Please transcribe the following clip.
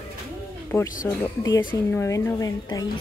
Por solo $19.95.